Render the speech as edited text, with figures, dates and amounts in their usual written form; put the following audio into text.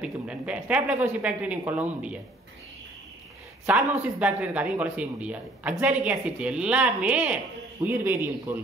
தப்பிக்க முடியாது. ஸ்டேப்லோகோசி பாக்டீரியா கொல்லவும் முடியாது. சால்மோசிஸ் பாக்டீரியா அதையும் கொலை செய்ய முடியாது. அக்சாலிக் ஆசிட் எல்லாமே உயிர் வேதியியல் பொருள்.